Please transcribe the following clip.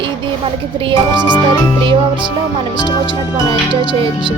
ఇది మనకి 3 అవర్స్ ఇస్తారు. 3 అవర్స్లో మనం ఇష్టం వచ్చినట్టు మనం ఎంజాయ్ చేయొచ్చు.